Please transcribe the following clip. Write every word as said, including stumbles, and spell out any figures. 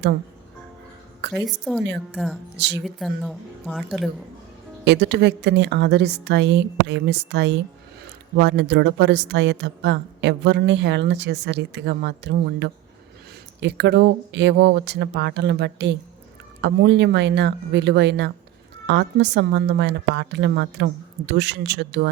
క్రైస్తవుని యొక్క జీవితంలో పాటలు ఎదుటి వ్యక్తిని ఆదరిస్తాయి, ప్రేమిస్తాయి, వారిని దృఢపరుస్తాయే తప్ప ఎవ్వరిని హేళన చేసే రీతిగా మాత్రం ఉండవు. ఎక్కడో ఏవో వచ్చిన పాటలను బట్టి అమూల్యమైన, విలువైన, ఆత్మ సంబంధమైన పాటల్ని మాత్రం దూషించొద్దు.